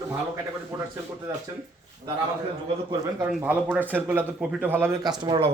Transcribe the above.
ভালো category product sell করতে যাচ্ছেন, তারা আমাদের সাথে যোগাযোগ করবেন, কারণ ভালো প্রোডাক্ট সেল করলে আপনার প্রফিটও ভালো হবে, কাস্টমার লাভ।